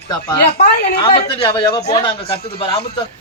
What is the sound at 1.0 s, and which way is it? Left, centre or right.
A man's voice, left.